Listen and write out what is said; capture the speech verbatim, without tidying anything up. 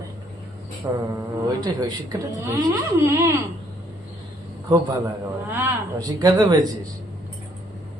হ্যাঁ, ওইটাই ওই শিক্ষাটা তো পেয়েছিস। হুম। খুব ভালো একেবারে। হ্যাঁ। ওই শিক্ষাটা পেয়েছিস।